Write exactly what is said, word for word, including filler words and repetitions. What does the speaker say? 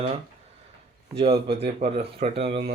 జీవాధిపతి పర్ ప్రకటన.